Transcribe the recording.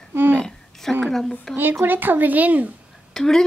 これ。さくらんぼパン。え、これ食べれんの？食べれ。